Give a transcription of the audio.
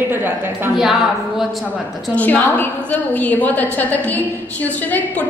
हो जाता है सामने। या वो अच्छा बात था। चलो शिवांगी मतलब ये बहुत अच्छा था कि she used to like put